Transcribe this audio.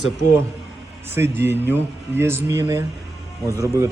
Це по сидінню є зміни. От зробили.